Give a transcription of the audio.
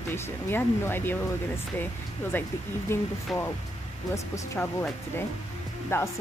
We had no idea where we were gonna stay. It was like the evening before we were supposed to travel, like today. That's